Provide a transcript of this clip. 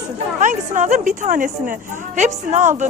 Hangisini aldın? Bir tanesini. Hepsini aldın.